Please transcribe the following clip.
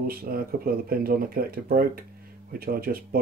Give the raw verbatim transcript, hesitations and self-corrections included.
Uh, a couple of the pins on the connector broke, which I just